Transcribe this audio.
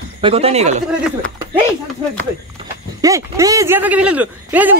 ভাই কোথায় নিয়ে গেল? এই এই জিয়াদকে ফেলে দিল। এই।